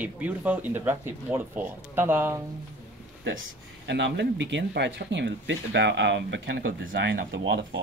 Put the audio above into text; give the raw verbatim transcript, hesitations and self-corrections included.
A beautiful interactive waterfall. Ta-da! This. And um, let me begin by talking a bit about our mechanical design of the waterfall.